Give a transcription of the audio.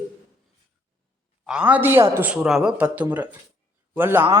ஆதியாத்து சூறாவை 10 முறை, வல்ல.